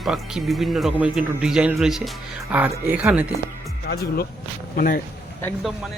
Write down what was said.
পাখি বিভিন্ন রকমের কিন্তু ডিজাইন রয়েছে। আর এখানেতে গাছগুলো মানে একদম মানে।